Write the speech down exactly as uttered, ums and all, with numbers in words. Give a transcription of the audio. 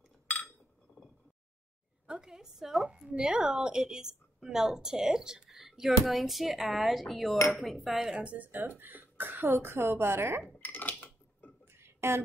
Okay, so now it is melted. You're going to add your point five ounces of cocoa butter. And